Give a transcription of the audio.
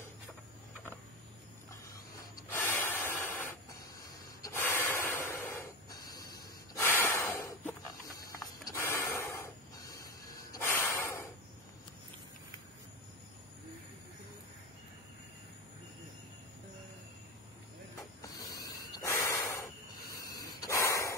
(no speech)